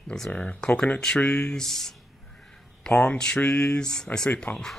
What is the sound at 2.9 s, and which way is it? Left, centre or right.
Speech, left.